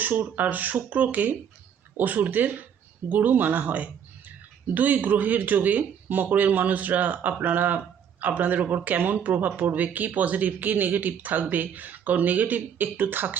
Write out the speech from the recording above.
অসুর আর শুক্রকে অসুরদের গুরু মানা হয়। দুই গ্রহের যোগে মকরের মানুষরা আপনাদের ওপর কেমন প্রভাব পড়বে, কী পজিটিভ কী নেগেটিভ থাকবে, কারণ নেগেটিভ একটু থাকছে।